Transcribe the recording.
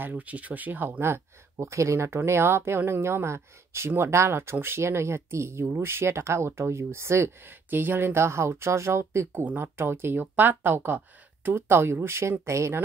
Lus tsis tshua sib haum na. Kuv qhia li no rau nej os, peb ua neej nyob mas tsis muaj dab los tshoov siab no, yog tim yus lub siab rov qab ua rau yus xwb. Ces yog li ntawd haus tsob zaub twj kum no rau ces yuav pab tau kom rub tau yus lub siab ntev no.